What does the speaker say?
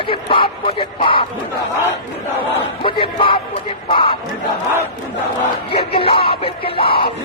মুজিববাদ, মুজিববাদ, মুজিববাদ, মুজিববাদ, ইনকিলাব, ইনকিলাব।